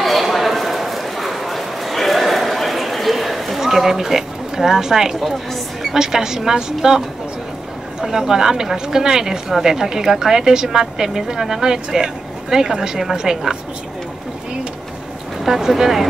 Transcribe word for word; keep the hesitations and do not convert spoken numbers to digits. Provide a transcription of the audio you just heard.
見つけてみてください。もしかしますとこの頃雨が少ないですので滝が枯れてしまって水が流れてないかもしれませんが、ふたつぐらい。